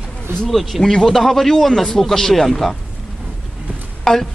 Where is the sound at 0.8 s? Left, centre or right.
Centre.